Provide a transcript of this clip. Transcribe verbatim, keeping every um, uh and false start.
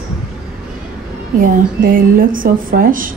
Yeah, they look so fresh.